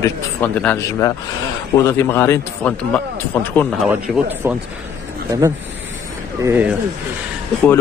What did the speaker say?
Teffɣen-d nhar n ljemɛa. U da timɣarin teffɣent kul nhar, wa ǧi bu teffɣent. Tfehmem? Iwa. Walu.